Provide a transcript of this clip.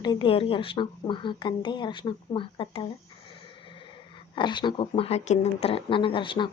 ದೇವ್ರಿಗೆ ಅರಶಿನ ಕುಂಕುಮ ಹಾಕಂದೆ. ಅರಶಿನ ಕುಂಕುಮ ಹಾಕತ್ತಾಳೆ. ಅರಶಿನ ಕುಂಕುಮ ಹಾಕಿದ ನಂತರ ನನಗೆ ಅರಶಿನ.